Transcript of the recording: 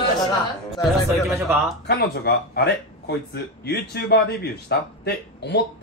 ラストいきましょうか。彼女があれこいつ YouTuber デビューしたって思っ